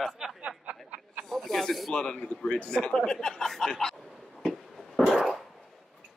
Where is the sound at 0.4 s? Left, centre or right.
Right.